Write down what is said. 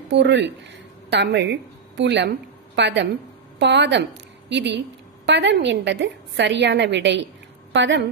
பொருள். தமிழ், புலம், பதம், பாதம். இதில் பதம் என்பது சரியான விடை. பதம்.